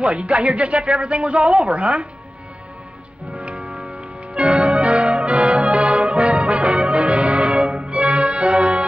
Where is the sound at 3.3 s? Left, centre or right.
Right.